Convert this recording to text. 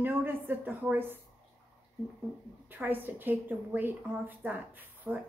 Notice that the horse tries to take the weight off that foot.